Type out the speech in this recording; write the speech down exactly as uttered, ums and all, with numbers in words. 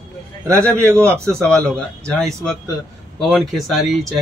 राजा भी एगो आपसे सवाल होगा, जहां इस वक्त पवन खेसारी चाहे।